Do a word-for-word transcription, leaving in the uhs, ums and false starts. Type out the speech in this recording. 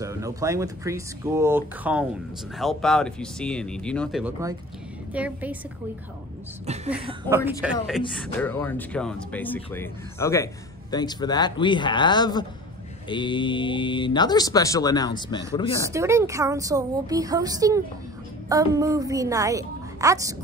So no playing with the preschool cones, and help out if you see any. Do you know what they look like? They're basically cones. Orange Okay. cones. They're orange cones, basically. Okay, thanks for that. We have another special announcement. What do we got? Student Council will be hosting a movie night at school.